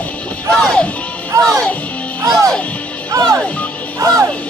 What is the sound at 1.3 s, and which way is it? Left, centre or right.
Speech, right.